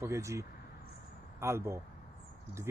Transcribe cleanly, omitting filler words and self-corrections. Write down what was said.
Odpowiedzi albo dwie.